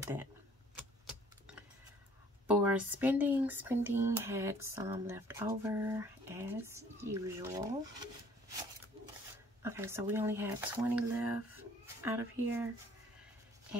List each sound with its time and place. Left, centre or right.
0.0 s speech: centre
0.7 s keys jangling: centre
2.4 s speech: centre
9.6 s speech: centre